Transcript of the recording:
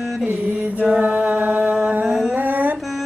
जानत।